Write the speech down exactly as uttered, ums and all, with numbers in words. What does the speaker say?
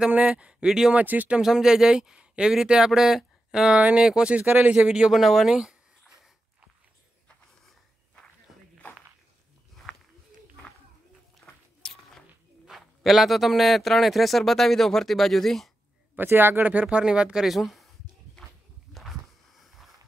તમને વિડીયોમાં સિસ્ટમ સમજાઈ જાય એવી રીતે આપણે એની કોશિશ કરેલી છે વિડીયો બનાવવાની. પહેલાં તો તમને ત્રણેય થ્રેસર બતાવી દઉં ફરતી બાજુથી, પછી આગળ ફેરફારની વાત કરીશું.